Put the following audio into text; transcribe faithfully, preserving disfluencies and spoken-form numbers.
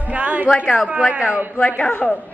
Blackout, blackout, blackout.